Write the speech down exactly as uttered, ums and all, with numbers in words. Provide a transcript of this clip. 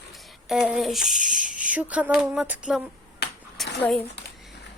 Ee, şu kanalıma tıkla tıklayın.